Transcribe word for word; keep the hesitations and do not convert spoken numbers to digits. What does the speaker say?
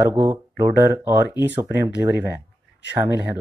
Cargo loader और ई supreme delivery van शामिल हैं।